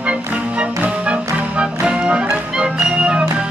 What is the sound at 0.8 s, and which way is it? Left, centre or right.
Music, right.